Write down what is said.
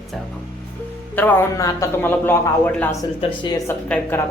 चला. तर भावांनो, आता तुम्हाला ब्लॉग आवडला असेल तर शेअर, सबस्क्राईब करा.